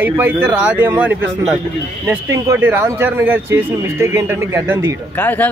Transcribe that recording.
Hype అయితే రాదేమో అనిపిస్తుంది నాకు. నెక్స్ట్ ఇంకోటి రామ్ చరణ్ గారు చేసిన మిస్టేక్ ఏంటంటే గడ్డం తీయడం. కాదు.